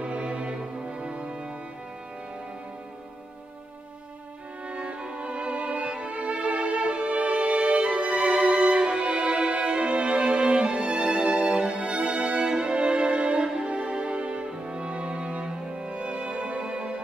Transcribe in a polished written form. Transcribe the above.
(no speech)